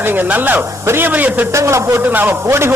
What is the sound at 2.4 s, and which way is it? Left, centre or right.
Speech, right.